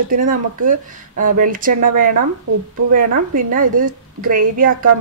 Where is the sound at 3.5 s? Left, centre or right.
Right.